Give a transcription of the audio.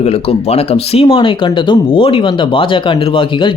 வணக்கம். சீமானை கண்டதும் ஓடி வந்த பாஜக நிர்வாகிகள்.